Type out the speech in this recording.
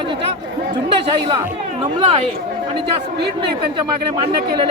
झुंडशाहीला नमलं आहे आणि ज्या स्पीडने त्यांच्या मागण्या मान्य केलेल्या.